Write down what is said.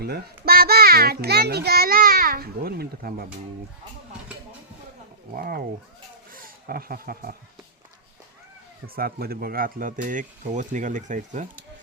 बाबा, आतला निघाला. 2 मिनटं थांब बाबू. वाव, हा हा हा हा. कसं आतमध्ये बघा, आतलं ते एक कवच निघालं एक साईडचं.